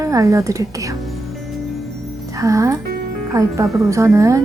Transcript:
알려드릴게요. 자, 가위밥을 우선은